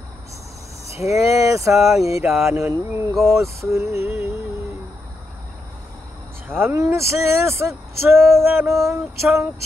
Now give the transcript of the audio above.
세상이라는 것을 잠시 스쳐가는.